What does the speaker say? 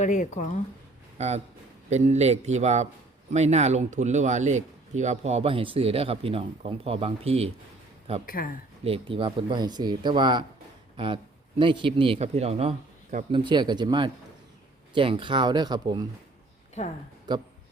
เลขของ เป็นเลขที่ว่าไม่น่าลงทุนหรือว่าเลขที่ว่าพอบ่ให้ซื้อได้อครับพี่น้องของพ่อบางพี่ครับ ค่ะ เลขที่ว่าเพิ่นบ่ให้ซื้อแต่ว่าในคลิปนี้ครับพี่น้องเนาะครับน้ำเชื่อก็จะมาแจ้งข่าวเด้อครับผม ค่ะ กับ